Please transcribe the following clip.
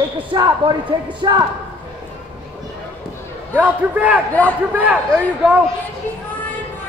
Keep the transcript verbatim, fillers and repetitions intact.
Take a shot, buddy. Take a shot. Get off your back. Get off your back. There you go.